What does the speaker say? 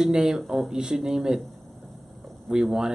You should name it. We want.